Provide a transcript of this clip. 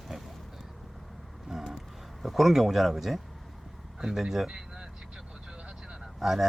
아이고. 그런 경우잖아, 그지? 근데 이제 직접 거주하지는 않고. 아니.